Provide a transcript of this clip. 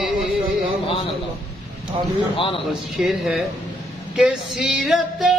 बस शेर है कि सीरत।